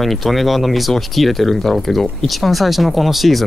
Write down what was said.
めに利根川の水を引き入れてるんだろうけど、一番最初のこのシーズン。